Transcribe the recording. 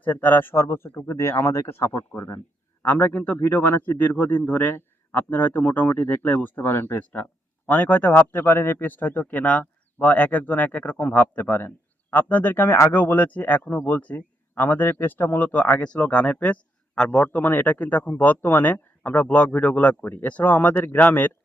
তারা সর্বোচ্চটুকু দিয়ে আমাদেরকে সাপোর্ট করবেন। আমরা কিন্তু ভিডিও বানাচ্ছি দীর্ঘদিন ধরে, আপনারা হয়তো মোটামুটি দেখলে বুঝতে পারেন পেজটা। অনেক হয়তো ভাবতে পারেন এই পেজটা হয়তো কেনা, বা এক একজন এক এক রকম ভাবতে পারেন। আপনাদেরকে আমি আগেও বলেছি, এখনও বলছি, আমাদের এই পেজটা মূলত আগে ছিল গানের পেজ, আর বর্তমানে এটা কিন্তু এখন বর্তমানে আমরা ব্লগ ভিডিওগুলো করি। এছাড়াও আমাদের গ্রামের।